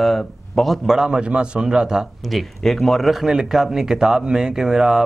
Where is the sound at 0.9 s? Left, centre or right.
Centre.